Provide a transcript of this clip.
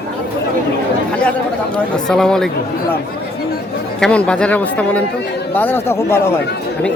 আসসালামু আলাইকুম। কেমন বাজারের অবস্থা বলেন তো? বাজার অবস্থা খুব ভালো ভাই। মানে।